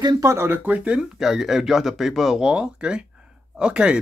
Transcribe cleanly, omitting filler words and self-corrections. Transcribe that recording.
Second part of the question, okay, I adjust the paper a while, okay. Okay,